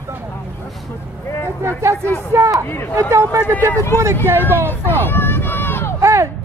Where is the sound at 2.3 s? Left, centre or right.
Right.